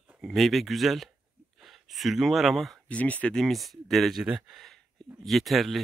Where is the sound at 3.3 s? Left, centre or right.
Centre.